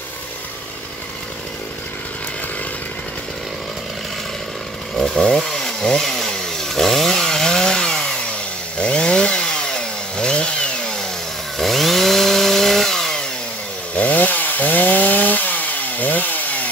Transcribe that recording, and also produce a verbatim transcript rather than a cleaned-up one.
(no speech)